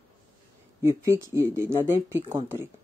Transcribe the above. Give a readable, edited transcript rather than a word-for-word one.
You pick, na them pick country.